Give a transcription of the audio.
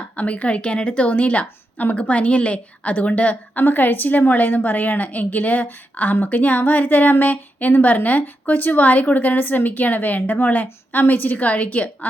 അമ്മയ്ക്ക് കഴിക്കാനായിട്ട് തോന്നിയില്ല, അമ്മക്ക് പനിയല്ലേ, അതുകൊണ്ട് അമ്മ കഴിച്ചില്ല മോളെ എന്നും പറയാണ്. എങ്കിൽ അമ്മക്ക് ഞാൻ വാരി തരാം അമ്മേ എന്നും പറഞ്ഞ് കൊച്ചു വാരി കൊടുക്കാനായിട്ട് ശ്രമിക്കുകയാണ്. വേണ്ട മോളെ, അമ്മ ഇച്ചിരി കഴിക്ക്.